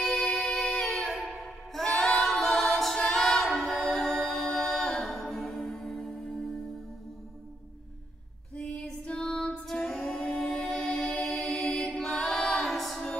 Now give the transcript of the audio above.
How much I love you. Please don't take my soul.